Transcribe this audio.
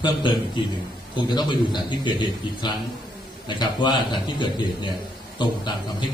เพิ่มเติมอีกทีหนึ่งคงจะต้องไปดูสถานที่เกิดเหตุอีกครั้ง นะครับว่าสถานที่เกิดเหตุเนี่ยตรงตามคำให้